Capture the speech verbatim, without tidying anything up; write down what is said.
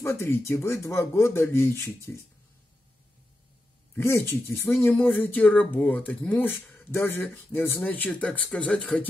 Смотрите, вы два года лечитесь. Лечитесь, вы не можете работать. Муж даже, значит, так сказать, хотел.